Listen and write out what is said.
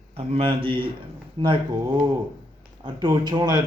အမှန်ဒီနှက်ကိုအတိုချုံးလိုက်။